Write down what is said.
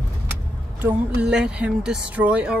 Don't let him destroy our